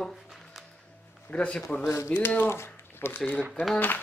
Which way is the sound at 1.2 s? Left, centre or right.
Centre.